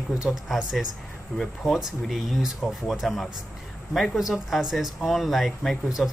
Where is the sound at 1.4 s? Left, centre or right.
Centre.